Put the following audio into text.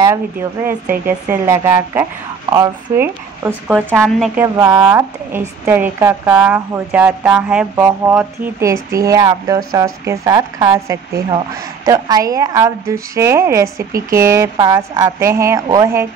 Video पे इस तरीके से लगाकर और फिर उसको छानने के बाद इस तरीका का हो जाता है। बहुत ही टेस्टी है, आप लोग सॉस के साथ खा सकते हो। तो आइए आप दूसरे रेसिपी के पास आते हैं, वो है।